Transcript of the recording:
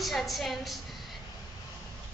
1700.